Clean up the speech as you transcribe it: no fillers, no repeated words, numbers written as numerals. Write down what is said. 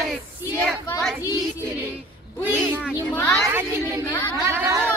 Всех водителей быть внимательными на дороге.